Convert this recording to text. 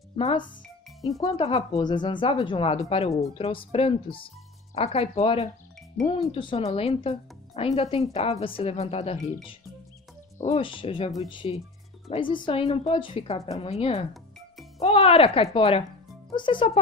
Mas, enquanto a raposa zanzava de um lado para o outro aos prantos, a caipora, muito sonolenta, ainda tentava se levantar da rede. Oxa, jabuti, mas isso aí não pode ficar para amanhã? Ora, caipora, você só